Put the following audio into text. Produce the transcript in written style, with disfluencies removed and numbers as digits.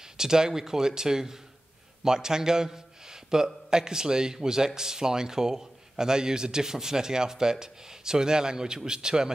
Today we call it 2 Mike Tango, but Eckersley was ex-Flying Corps and they used a different phonetic alphabet. So in their language it was 2M.